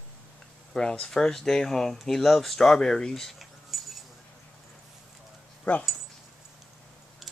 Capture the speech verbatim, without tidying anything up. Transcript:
Ralph's first day home. He loves strawberries. Ralph.